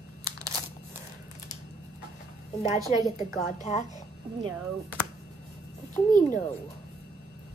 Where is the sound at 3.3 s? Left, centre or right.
Left.